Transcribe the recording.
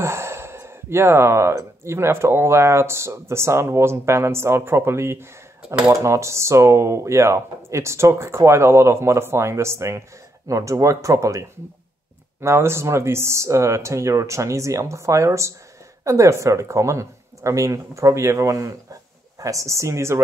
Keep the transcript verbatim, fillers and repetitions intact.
Yeah, even after all that, the sound wasn't balanced out properly and whatnot. So yeah, it took quite a lot of modifying this thing in order to work properly. Now, this is one of these uh, ten euro Chinese amplifiers, and they are fairly common. I mean, probably everyone has seen these already.